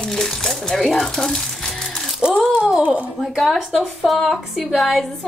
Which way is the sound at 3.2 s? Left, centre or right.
Centre.